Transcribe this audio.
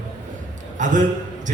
അത്.